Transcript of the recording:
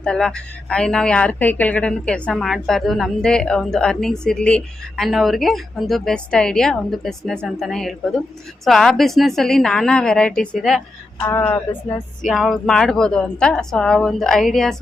ಅಲ್ವಾ? ನಾವು ಯಾರ ಕೈ ಕೆಳಗಡೆನೂ ಕೆಲಸ ಮಾಡಬಾರ್ದು, ನಮ್ಮದೇ ಒಂದು ಅರ್ನಿಂಗ್ಸ್ ಇರಲಿ ಅನ್ನೋರಿಗೆ ಒಂದು ಬೆಸ್ಟ್ ಐಡಿಯಾ, ಒಂದು ಬಿಸ್ನೆಸ್ ಅಂತಲೇ ಹೇಳ್ಬೋದು. ಸೊ ಆ ಬಿಸ್ನೆಸ್ಸಲ್ಲಿ ನಾನಾ ವೆರೈಟೀಸ್ ಇದೆ. ಆ ಬಿಸ್ನೆಸ್ ಯಾವ್ದು ಮಾಡ್ಬೋದು ಅಂತ. ಸೊ ಆ ಒಂದು ಐಡಿಯಾಸ್.